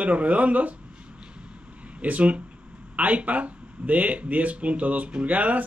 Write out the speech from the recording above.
Redondos. Es un iPad de 10.2 pulgadas.